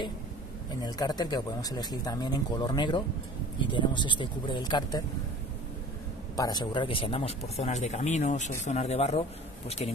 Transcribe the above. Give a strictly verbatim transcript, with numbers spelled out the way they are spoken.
En el cárter, que lo podemos elegir también en color negro, y tenemos este cubre del cárter para asegurar que si andamos por zonas de caminos o zonas de barro, pues que